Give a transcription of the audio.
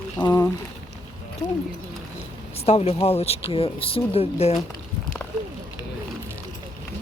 То ставлю галочки всюди, де.